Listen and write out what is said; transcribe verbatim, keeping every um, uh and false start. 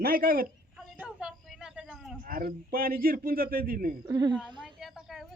नाही काय होत. खाली ढवस असतोय ना त्याच्यामुळं. अरे पाणी जिरपून जात तिने. काय माहिती आता काय.